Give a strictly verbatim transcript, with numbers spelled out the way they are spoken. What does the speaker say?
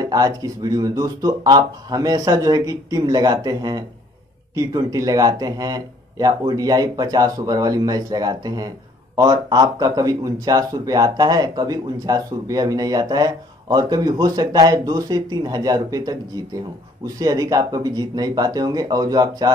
आज की इस वीडियो में। दोस्तों आप हमेशा जो है कि टीम लगाते हैं, टी ट्वेंटी लगाते हैं या O D I पचास ओवर वाली मैच लगाते हैं और आपका कभी उनचास रुपये आता है, कभी उनचास रुपया भी नहीं आता है और कभी हो सकता है दो से तीन हजार रुपये तक जीते हों, उससे अधिक आप कभी जीत नहीं पाते होंगे। और जो आप चार।